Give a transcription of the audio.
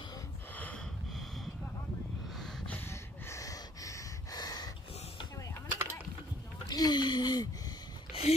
Okay, wait, I'm gonna let Phoebe go.